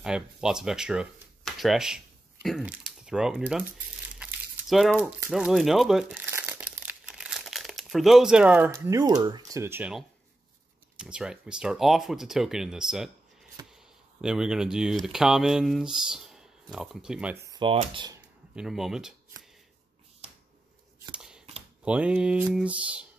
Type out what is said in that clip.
I have lots of extra trash to throw out when you're done. So I don't really know, but for those that are newer to the channel, that's right, we start off with the token in this set. Then we're going to do the commons. I'll complete my thought in a moment. Plains.